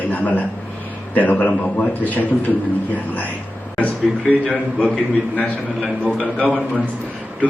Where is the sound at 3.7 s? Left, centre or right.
Left.